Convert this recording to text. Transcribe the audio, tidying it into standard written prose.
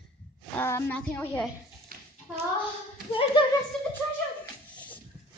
Nothing over here. Oh, where's the rest of the treasure?